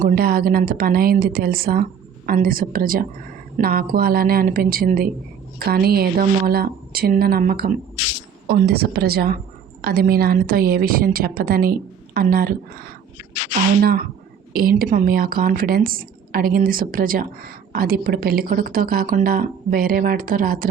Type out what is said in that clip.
గుండె ఆగినంత పనయింది తెలుసా అంది సుప్రజ. నాకు అలానే అనిపించింది. కానీ ఏదో మూల చిన్న నమ్మకం ఉంది సుప్రజ, అది మీ నాన్నతో ఏ విషయం చెప్పదని అన్నారు. అవునా, ఏంటి మమ్మీ ఆ కాన్ఫిడెన్స్ అడిగింది సుప్రజ. అది ఇప్పుడు పెళ్లి కొడుకుతో కాకుండా వేరే వాడితో రాత్రి.